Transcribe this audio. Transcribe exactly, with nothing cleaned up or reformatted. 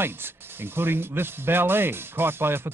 Including this ballet caught by a